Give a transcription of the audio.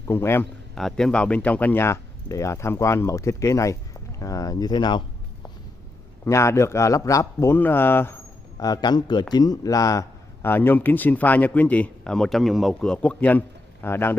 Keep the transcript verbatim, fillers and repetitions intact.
Cùng em à, tiến vào bên trong căn nhà để à, tham quan mẫu thiết kế này à, như thế nào. Nhà được à, lắp ráp bốn à, à, cánh cửa chính là à, nhôm kính Xingfa nha quý anh chị, à, một trong những mẫu cửa quốc dân à, đang.